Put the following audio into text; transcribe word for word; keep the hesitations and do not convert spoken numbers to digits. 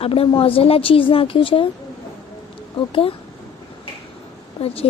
આપણે મોઝરેલા ચીઝ નાખ્યું છે, ઓકે. પછી.